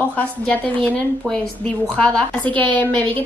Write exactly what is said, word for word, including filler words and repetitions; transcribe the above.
Hojas ya te vienen pues dibujadas, así que me vi que